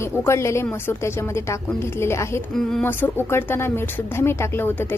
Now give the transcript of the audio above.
उकडलेले मसूर त्याच्यामध्ये टाकून घेतलेले आहेत. मसूर उकडताना मीठसुद्धा मी टाकलं होतं.